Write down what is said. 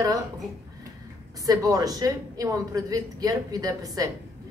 се бореше, имам предвид ГЕРБ и ДПС.